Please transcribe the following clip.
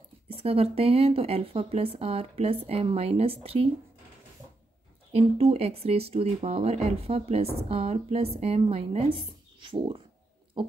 इसका करते हैं तो alpha plus r plus m minus 3 into x raise to the power alpha plus r plus m minus 4।